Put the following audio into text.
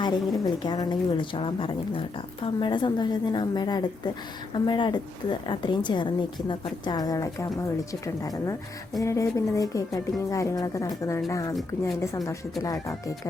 ആരെങ്കിലും വിളിക്കാനുണ്ടെങ്കിൽ വിളിച്ചോളാൻ പറഞ്ഞിരുന്നു കേട്ടോ. അപ്പോൾ അമ്മയുടെ സന്തോഷത്തിന് അമ്മയുടെ അടുത്ത് അത്രയും ചേർന്ന് നിൽക്കുന്ന കുറച്ച് ആളുകളൊക്കെ അമ്മ വിളിച്ചിട്ടുണ്ടായിരുന്നു. അതിനിടയിൽ പിന്നെ കേക്ക് കട്ടിങ്ങും കാര്യങ്ങളൊക്കെ നടക്കുന്നുണ്ട്. ആമിക്കുഞ്ഞ് അതിന്റെ സന്തോഷത്തിലാട്ടോ കേക്ക്.